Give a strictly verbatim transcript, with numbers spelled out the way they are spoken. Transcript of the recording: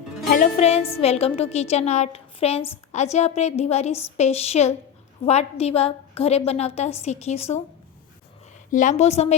Hello friends, welcome to Kitchen Art. Friends, આજે આપણે Diwali special વાટ દીવા ઘરે બનાવતા શીખીશું. લાંબો સમય.